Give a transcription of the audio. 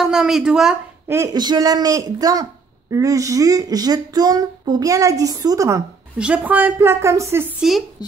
Dans mes doigts et je la mets dans le jus. Je tourne pour bien la dissoudre. Je prends un plat comme ceci.